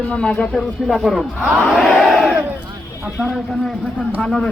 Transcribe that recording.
নাজাতের উসিলা করুন। আপনারা এখানে এসেছেন ভালোবেসে।